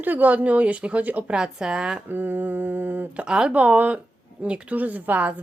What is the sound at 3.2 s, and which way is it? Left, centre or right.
Speech, centre.